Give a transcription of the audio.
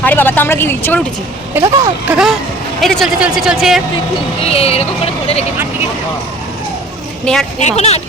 আরে বাবা, তো আমরা কি ইচ্ছে করে উঠেছি? এ কাকা, কাকা, এই তো চলছে চলছে চলছে। এরকম করে ধরে রেখে নেহার। এখন।